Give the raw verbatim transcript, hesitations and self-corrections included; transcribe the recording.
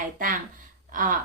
ต่าง